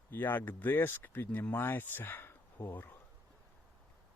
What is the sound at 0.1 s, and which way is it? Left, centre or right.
Speech, left.